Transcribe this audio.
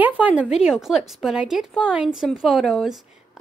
Can't find the video clips, but I did find some photos.